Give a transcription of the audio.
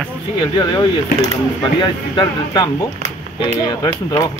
Sí, el día de hoy la Municipalidad Distrital del Tambo, a través de un trabajo